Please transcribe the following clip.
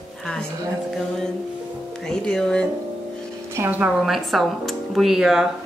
Hi, how's it going? How you doing? Tam's my roommate, so we